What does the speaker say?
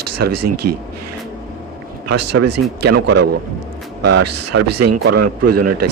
Servicing কি, first servicing কেন করাবো বা সার্ভিসিং করানোর প্রয়োজনীয়তা।